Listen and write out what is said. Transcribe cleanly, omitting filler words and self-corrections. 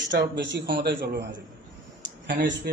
Extra বেশি ক্ষমতায় চলবে মেশিন। ফ্যানের স্পিড।